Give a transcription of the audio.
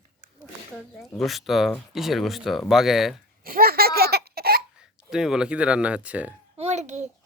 গোস্ত। কিসের গোস্ত? বাঘের? তুমি বলো, কি দিয়ে রান্না হচ্ছে? মুরগি।